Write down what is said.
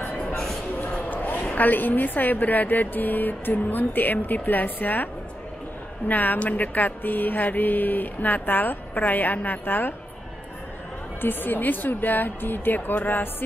Kali ini saya berada di Dunmun TMT Plaza. Nah, mendekati hari Natal, perayaan Natal, di sini sudah didekorasi.